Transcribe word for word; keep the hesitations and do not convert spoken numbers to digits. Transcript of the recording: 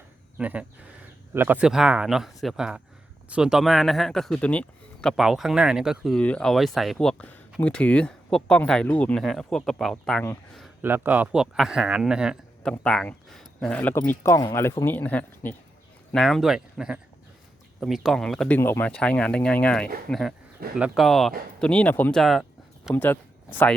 นะฮะ แล้วก็เสื้อผ้าเนาะเสื้อผ้า ส่วนต่อมานะฮะก็คือตัวนี้กระเป๋าข้างหน้าเนี่ยก็คือเอาไว้ใส่พวกมือถือพวกกล้องถ่ายรูปนะฮะพวกกระเป๋าตังค์แล้วก็พวกอาหารนะฮะต่างๆนะฮะแล้วก็มีกล้องอะไรพวกนี้นะฮะนี่ น้ำด้วยนะฮะ ก็มีกล้องแล้วก็ดึงออกมาใช้งานได้ง่ายๆนะฮะแล้วก็ตัวนี้นะผมจะผมจะใส่